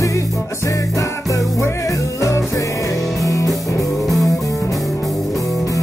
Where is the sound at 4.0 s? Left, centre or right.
Centre.